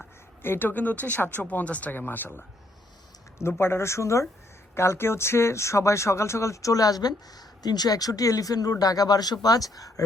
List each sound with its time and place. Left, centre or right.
0.4 s speech: left
3.3 s speech: left